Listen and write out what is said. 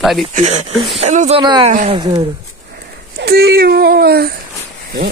Tady, ty. No to ne. Ty vole.